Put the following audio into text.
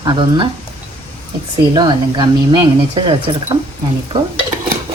അതൊന്ന് മിക്സിയിലോ അല്ലെങ്കിൽ അമ്മിയുമോ എങ്ങനെ വെച്ചാൽ ചതച്ചെടുക്കാം. ഞാനിപ്പോൾ